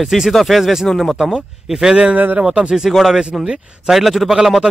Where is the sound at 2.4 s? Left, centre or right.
Centre.